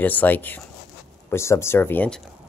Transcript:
It's like, was subservient.